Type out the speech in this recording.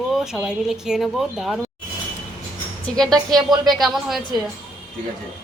সবাই মিলে খেয়ে নেবো। দারুণ। চিকেনটা খেয়ে বলবে কেমন হয়েছে। ঠিক আছে।